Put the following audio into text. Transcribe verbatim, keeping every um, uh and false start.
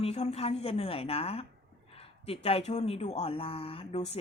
นี้ค่อนข้างที่จะเหนื่อยนะ จิตใจช่วงนี้ดูอ่อนล้าดูเสีย